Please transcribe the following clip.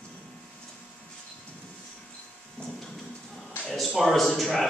As far as the trash.